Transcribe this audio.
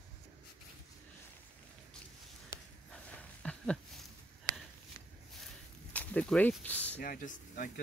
The grapes. Yeah, I just.